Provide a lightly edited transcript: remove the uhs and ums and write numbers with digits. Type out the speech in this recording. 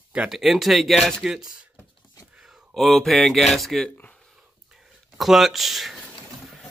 Got the intake gaskets, oil pan gasket, clutch.